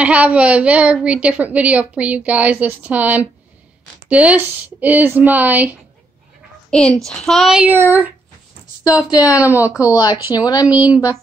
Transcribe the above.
I have a very different video for you guys this time. This is my entire stuffed animal collection. What I mean by